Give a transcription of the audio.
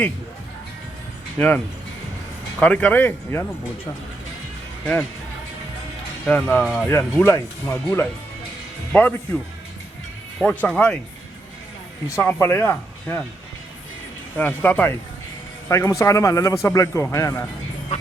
Yan. Kare-kare. Yan, ang butsa. Yan. Yan, yan, gulay. Mga gulay. Barbecue. Pork Shanghai. Isang ampalaya. Yan. Yan, si tatay. Tay, kamusta ka naman? Lalabas sa vlog ko. Ayan, ah.